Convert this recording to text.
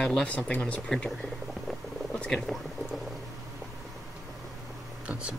Left something on his printer. Let's get it for him. That's